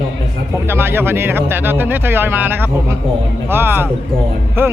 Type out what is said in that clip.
คงจะมาเยอะกว่านี้นะครับ แต่ตอนนี้ทยอยมานะครับผม เพราะ สนุกก่อน เพิ่ง